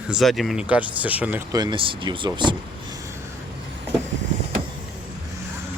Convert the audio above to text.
Ззаді, мені кажеться, що ніхто і не сидів зовсім.